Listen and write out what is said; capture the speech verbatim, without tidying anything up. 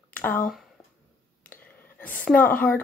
Oh. It's not hard.